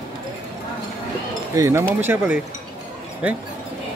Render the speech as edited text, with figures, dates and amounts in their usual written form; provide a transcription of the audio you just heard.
Namamu siapa, Le? Eh?